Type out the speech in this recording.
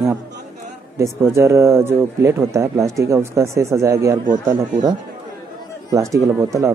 यहाँ डिस्पोजर जो प्लेट होता है प्लास्टिक का, उसका से सजाया गया बोतल है पूरा प्लास्टिक वाला बोतल। और।